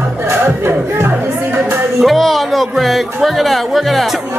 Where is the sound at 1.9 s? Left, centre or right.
Centre.